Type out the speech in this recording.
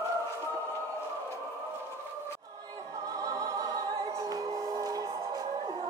My heart used to